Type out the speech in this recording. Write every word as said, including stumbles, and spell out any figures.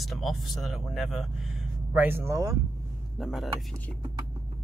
System off so that it will never raise and lower, no matter if you keep.